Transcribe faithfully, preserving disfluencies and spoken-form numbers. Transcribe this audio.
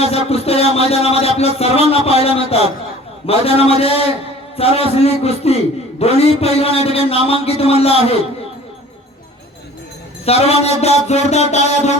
अशा कुस्त्या या मैदानामध्ये आपल्या सर्वांना पाहायला मिळतात. मैदानामध्ये चालू असलेली कुस्ती, दोन्ही पैलवान या ठिकाणी नामांकित मल्ल आहेत. सर्वांनी एकदा जोरदार टाळ्या दोन.